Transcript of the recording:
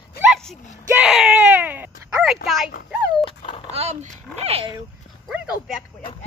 Let's go! Alright guys, so, now we're gonna go back way again.